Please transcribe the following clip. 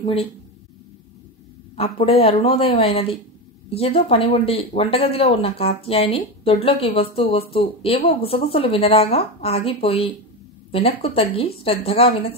రుక్మిణి. అప్పుడే అరుణోదయం అయినది. ఏదో పని ఉండి వంటగదిలో ఉన్న కాత్యాయని దొడ్లోకి వస్తూ వస్తూ ఏవో గుసగుసలు వినరాగా ఆగిపోయి వెనక్కు తగ్గి శ్రద్ధగా విన.